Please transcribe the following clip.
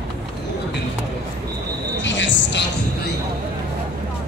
He has stuck through.